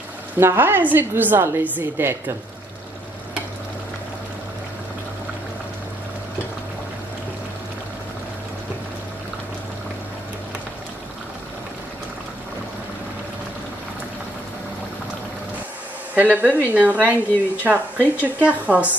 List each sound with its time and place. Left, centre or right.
0.4 s a woman's voice: right
16.2 s a woman's voice: centre